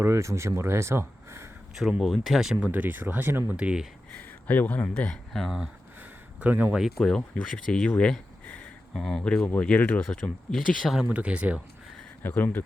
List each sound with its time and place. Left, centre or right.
0.0 s speech: right
1.8 s speech: centre
2.6 s speech: right
3.6 s speech: centre
4.1 s speech: left
5.3 s speech: centre
6.0 s a sound: right
6.7 s speech: centre
7.0 s speech: centre
10.0 s speech: centre
10.8 s speech: centre
11.1 s speech: centre
12.2 s speech: left